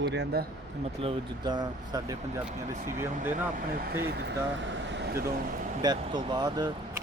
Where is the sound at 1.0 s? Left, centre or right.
Right.